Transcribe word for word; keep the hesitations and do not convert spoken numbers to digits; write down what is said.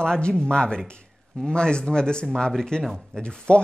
Falar de Maverick, mas não é desse Maverick aí não, é de Ford.